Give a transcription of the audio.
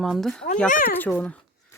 Yaktık çoğunu.